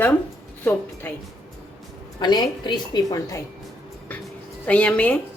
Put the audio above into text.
એકદમ સોફ્ટ થાય અને ક્રિસ્પી પણ થાય. તો અહીંયા મેં